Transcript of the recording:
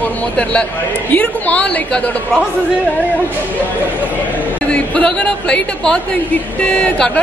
வருமோ தெரில, இருக்குமா? லைக் அதோட ப்ராசஸே வேறையா. இது இப்போதாங்க நான் ஃப்ளைட்டை பார்த்தேன் கிட்ட.